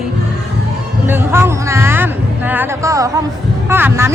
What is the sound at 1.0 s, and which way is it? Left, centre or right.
Speech, centre.